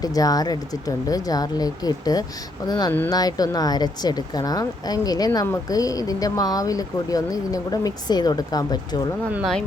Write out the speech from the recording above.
Jar എടുത്തിട്ടുണ്ട്. ജാറിലേക്ക് ഇട്ട് ഒന്ന് നന്നായിട്ടൊന്ന് അരച്ചെടുക്കണം. എങ്കിലേ നമുക്ക് ഇതിന്റെ മാവിൽ കൂടി ഒന്ന് ഇതിനെ കൂടെ മിക്സ് ചെയ്ത് കൊടുക്കാൻ പറ്റുള്ളൂ. നന്നായി.